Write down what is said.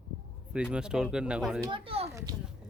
ફ્રીજમાં સ્ટોર કરી નાખવાનું.